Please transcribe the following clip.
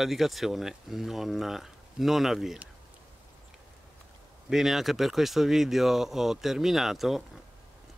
Radicazione non avviene. Bene, anche per questo video ho terminato.